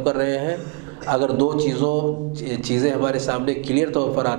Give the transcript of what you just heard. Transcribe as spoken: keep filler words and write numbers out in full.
कर रहे हैं। अगर दो चीज़ों चीज़ें हमारे सामने क्लियर तौर पर।